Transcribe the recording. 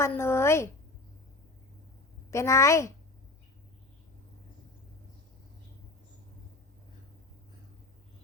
วันเลย เป็นไร